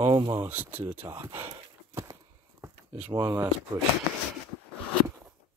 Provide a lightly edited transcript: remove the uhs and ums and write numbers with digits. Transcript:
Almost to the top. Just one last push.